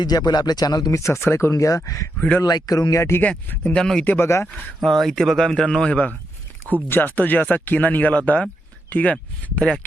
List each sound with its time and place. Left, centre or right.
0.0 s speech: left
2.4 s speech: left
3.2 s speech: left
4.8 s speech: centre
6.8 s speech: left; by 9.8 s centre